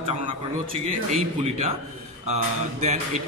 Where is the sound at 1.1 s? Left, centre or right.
Centre.